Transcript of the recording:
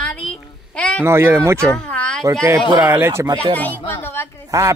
No lleve mucho, porque es pura leche materna. Cuando va creciendo. Ah,